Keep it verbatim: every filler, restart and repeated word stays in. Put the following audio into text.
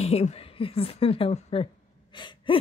Is the number.